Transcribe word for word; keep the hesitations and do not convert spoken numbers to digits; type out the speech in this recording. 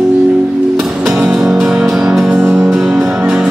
(no speech)